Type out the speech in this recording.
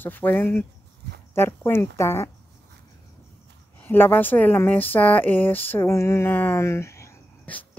Se pueden dar cuenta, la base de la mesa es una